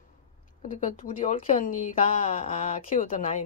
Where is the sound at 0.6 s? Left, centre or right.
Left.